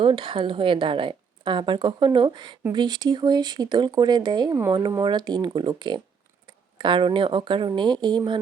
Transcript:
ঢাল হয়ে দাঁড়ায়, আবার কখনো বৃষ্টি হয়ে শীতল করে দেয় মনমরা দিনগুলোকে। কারণে অকারণে এই।